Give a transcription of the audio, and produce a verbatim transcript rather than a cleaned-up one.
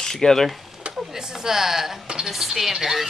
Together. This is uh, the standard.